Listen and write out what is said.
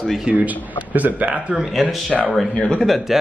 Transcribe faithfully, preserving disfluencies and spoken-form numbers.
Absolutely huge. There's a bathroom and a shower in here. Look at that desk.